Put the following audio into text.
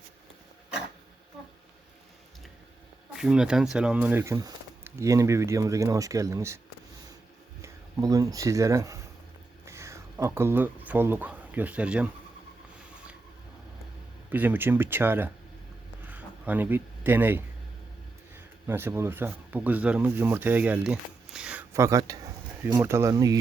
Cümleten selamünaleyküm. Yeni bir videomuza yine hoş geldiniz. Bugün sizlere akıllı folluk göstereceğim. Bizim için bir çare. Hani bir deney. Nasip olursa. Bu kızlarımız yumurtaya geldi. Fakat yumurtalarını